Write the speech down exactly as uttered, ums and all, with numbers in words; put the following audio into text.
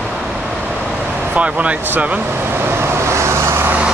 five one eight seven.